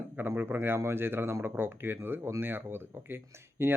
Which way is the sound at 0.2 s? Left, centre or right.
Right.